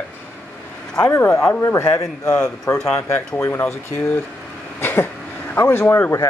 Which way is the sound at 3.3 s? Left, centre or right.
Left.